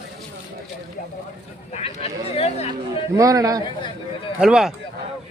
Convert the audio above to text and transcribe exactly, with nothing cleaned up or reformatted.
ನಿಮ್ಮವನಣ್ಣ ಅಲ್ವಾ?